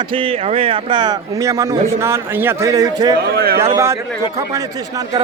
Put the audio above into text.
થી હવે આપણા ઉમિયામાનું સ્નાન અહીંયા થઈ રહ્યું છે. ત્યારબાદ ચોખા પાણીથી સ્નાન.